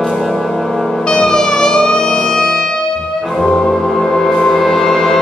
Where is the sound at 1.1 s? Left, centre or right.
Centre.